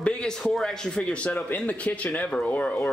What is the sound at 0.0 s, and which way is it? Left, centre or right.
A man's voice, centre.